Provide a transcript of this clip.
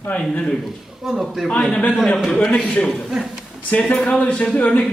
Aynen öyle olacak. O noktaya Aynen ben de onu yapıyorum. Örnek bir şey olacak. STK'lar içerisinde örnek.